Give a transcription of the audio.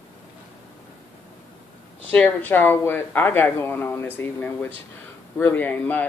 Share with y'all what I got going on this evening, which really ain't much.